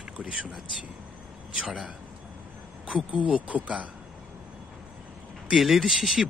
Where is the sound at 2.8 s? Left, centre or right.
Right.